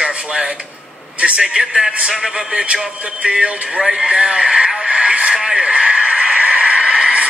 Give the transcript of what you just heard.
Our flag. To say, get that son of a bitch off the field right now. Out. He's fired.